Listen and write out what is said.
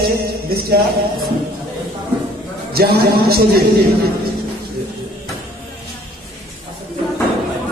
Mister Jahan Sajib.